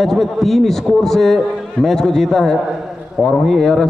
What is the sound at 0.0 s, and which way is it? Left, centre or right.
A man's voice, centre.